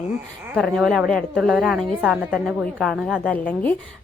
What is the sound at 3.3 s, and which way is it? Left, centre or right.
Speech, left.